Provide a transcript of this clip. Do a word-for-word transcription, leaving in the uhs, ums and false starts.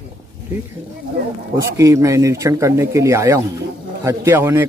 ठीक है, उसकी मैं निरीक्षण करने के लिए आया हूँ। हत्या होने।